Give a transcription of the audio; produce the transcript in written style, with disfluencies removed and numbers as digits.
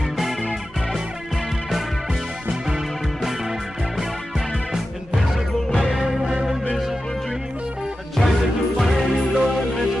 Invisible man have invisible dreams and trying to find those invisible.